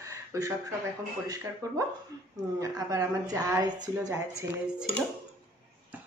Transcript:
ওই সব সব এখন পরিষ্কার করব। আবার আমার যা এসেছিলো, জায়ের ছেলে এসেছিলো।